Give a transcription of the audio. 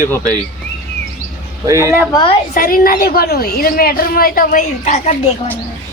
દેખો ભાઈ ભાઈ. અલે ભાઈ, શરીર ના દેખવાનું હોય, એ તો મેટરમાં હોય તો ભાઈ તાકાત દેખવાની હોય.